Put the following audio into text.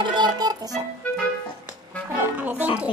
火で焼くやつでしょ。これ、電気。